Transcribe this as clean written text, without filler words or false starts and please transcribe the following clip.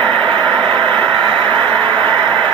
(no speech)